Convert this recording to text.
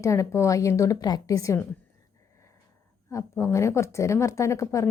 ഇപ്പോൾ അയ്യന്തോട് പ്രാക്ടീസ് ചെയ്യണം. അപ്പോൾ അങ്ങനെ കുറച്ച് നേരം വർത്താനമൊക്കെ പറഞ്ഞ്.